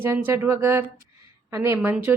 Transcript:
ઝંઝટ વગર. અને મંચુરિયન.